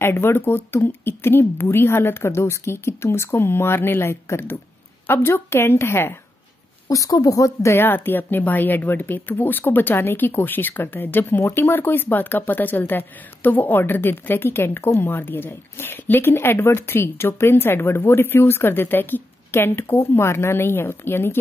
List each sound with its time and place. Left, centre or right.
0.0 s speech: left
6.9 s speech: left
7.8 s speech: left